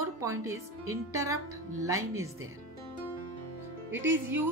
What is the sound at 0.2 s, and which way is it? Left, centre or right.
Speech, centre.